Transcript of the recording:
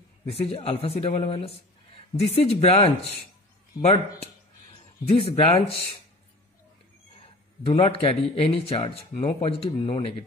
This is alpha C double minus. This is branch, but this branch do not carry any charge, no positive, no negative.